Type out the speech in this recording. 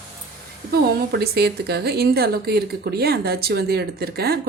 இப்போ ஓமப்பொடி செய்யறதுக்காக இந்த அளவுக்கு இருக்கக்கூடிய அந்த அச்சு வந்து எடுத்திருக்கேன்.